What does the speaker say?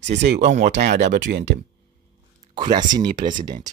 Seesei wahu ɔtan a ɔde abɛto yɛn ntam. Kuraseni president.